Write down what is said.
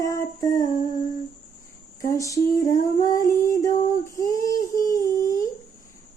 कशी रमली दोघेही.